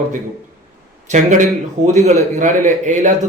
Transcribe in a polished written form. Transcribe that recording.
പ്രവർത്തിക്കും. ചെങ്കടലിൽ ഹൂതികൾ ഇറാനിലെ എയ്ലാത്ത്